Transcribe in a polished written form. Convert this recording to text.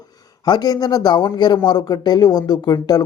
ಹಾಗೆ ಇಂದಿನ ದಾವಣಗೆರೆ ಮಾರುಕಟ್ಟೆಯಲ್ಲಿ ಒಂದು ಕ್ವಿಂಟಲ್.